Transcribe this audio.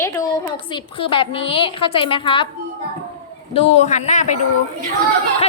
ดู 60 คือแบบนี้เข้าใจไหมครับ ดูหันหน้าไปดู